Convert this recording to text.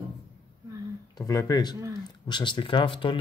Ναι. Το βλέπεις; Ναι. Ουσιαστικά αυτό.